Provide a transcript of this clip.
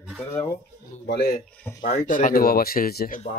ভিতরে যাবো বলে বাড়িটা সাধু বাবা সেজেছে।